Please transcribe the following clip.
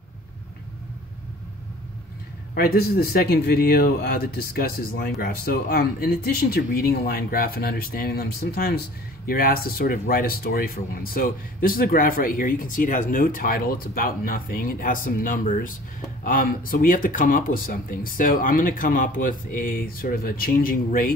All right, this is the second video that discusses line graphs. So in addition to reading a line graph and understanding them, sometimes you're asked to sort of write a story for one. So this is a graph right here. You can see it has no title. It's about nothing. It has some numbers. So we have to come up with something. So I'm going to come up with a sort of a changing rate.